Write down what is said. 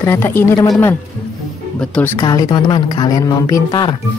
Ternyata ini teman-teman. Betul sekali teman-teman, kalian memang pintar.